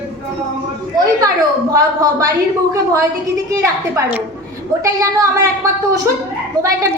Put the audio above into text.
ওই পারো, বাড়ির বউকে ভয় দেখিয়ে দেখিয়ে রাখতে পারো। ওটাই জানো আমার একমাত্র ওষুধ। মোবাইলটা।